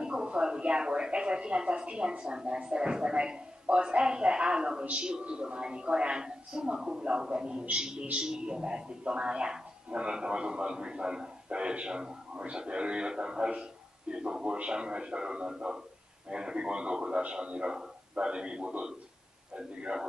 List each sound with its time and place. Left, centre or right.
0.0 s speech: right